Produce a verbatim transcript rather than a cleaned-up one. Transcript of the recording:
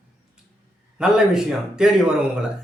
நல்ல விஷயம் தேடி வரும் உங்களை.